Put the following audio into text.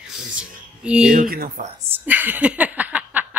Pois é. Eu que não faço.